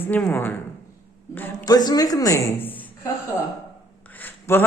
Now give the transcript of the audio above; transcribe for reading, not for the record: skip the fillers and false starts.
Знімаю. Ну, Посміхнись. ха-ха.